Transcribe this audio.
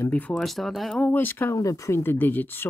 And before I start, I always count the printed digits. So